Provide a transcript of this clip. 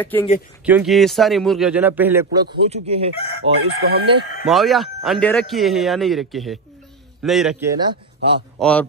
रखेंगे क्योंकि सारी मुर्गियाँ जो है ना पहले कुड़क हो चुकी हैं। और इसको हमने मुआविया अंडे रखे हैं या नहीं रखे हैं? नहीं रखे हैं ना। हाँ, और।